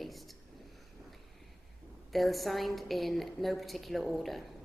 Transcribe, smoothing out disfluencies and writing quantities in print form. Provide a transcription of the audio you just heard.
They're assigned in no particular order.